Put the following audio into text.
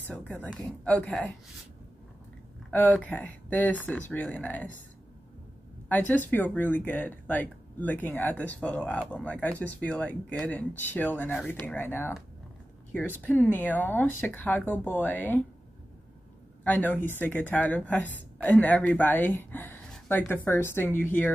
So good looking. Okay. Okay, this is really nice. I just feel really good, like, looking at this photo album. Like, I just feel like good and chill and everything right now. Here's Peniel, Chicago boy. I know he's sick and tired of us and everybody. Like, the first thing you hear.